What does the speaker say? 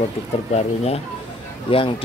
Produk terbarunya yang